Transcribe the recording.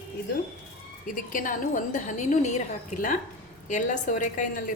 ಇದಕ್ಕೆ ನಾನು ಒಂದು ಹನಿನೂ ನೀರು ಹಾಕಿಲ್ಲ. ಎಲ್ಲ ಸೋರೆಕಾಯಿನಲ್ಲಿ.